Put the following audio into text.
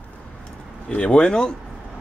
Bueno.